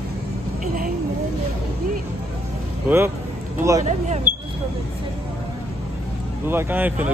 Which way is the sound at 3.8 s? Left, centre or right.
Right.